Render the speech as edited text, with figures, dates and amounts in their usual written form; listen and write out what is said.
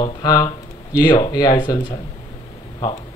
它也有 AI 生成，好。